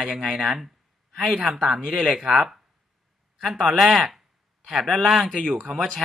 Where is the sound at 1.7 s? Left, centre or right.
Centre.